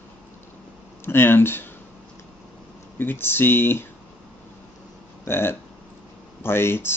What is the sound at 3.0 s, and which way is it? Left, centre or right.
Speech, left.